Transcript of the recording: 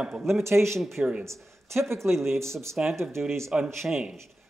Limitation periods typically leave substantive duties unchanged.